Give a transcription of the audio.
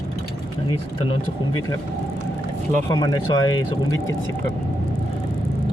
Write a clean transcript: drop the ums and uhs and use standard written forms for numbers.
อันนี้ถนนสุขุมวิทครับ เราเข้ามาในซอยสุขุมวิท70ครับ